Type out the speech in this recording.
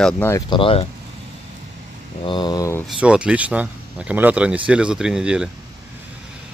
Одна и вторая. Все отлично. Аккумуляторы не сели за 3 недели.